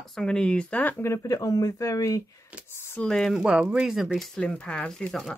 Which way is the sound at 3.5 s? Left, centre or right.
Right.